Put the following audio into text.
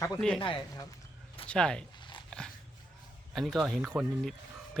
ครับกลางคืนได้ครับ ใช่ อันนี้ก็เห็นคนนิดๆ